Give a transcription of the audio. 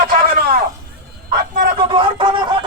পাবে না। আপনারা যদি অর্পণ।